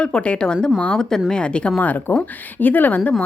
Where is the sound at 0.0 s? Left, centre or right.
Centre.